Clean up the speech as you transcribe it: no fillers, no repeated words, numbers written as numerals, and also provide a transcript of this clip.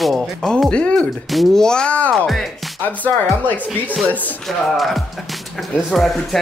Oh, dude. Wow. Thanks. I'm sorry, I'm like speechless. This is where I pretend.